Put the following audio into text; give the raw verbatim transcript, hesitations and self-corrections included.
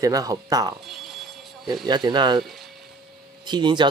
典娜好大哦，雅典娜 T 零角。